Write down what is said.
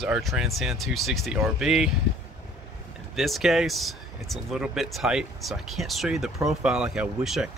Our Transynd 260 RB. In this case, it's a little bit tight, so I can't show you the profile like I wish I